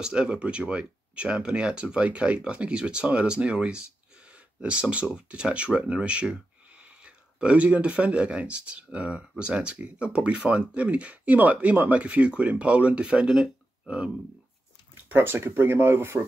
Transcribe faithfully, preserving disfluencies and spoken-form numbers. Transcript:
Ever bridgerweight champ, and he had to vacate. I think he's retired, hasn't he? Or he's there's some sort of detached retina issue. But who's he going to defend it against, uh, Rozanski? They'll probably find. I mean, he might he might make a few quid in Poland defending it. Um, perhaps they could bring him over for a